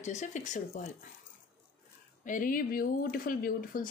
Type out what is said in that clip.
వచ్చేసి fixed pearl. Very beautiful beautiful.